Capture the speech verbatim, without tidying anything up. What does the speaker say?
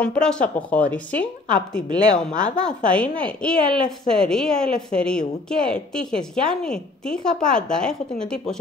Προς αποχώρηση από την μπλε ομάδα θα είναι η Ελευθερία Ελευθερίου και τύχες Γιάννη, τύχα πάντα. Έχω την εντύπωση.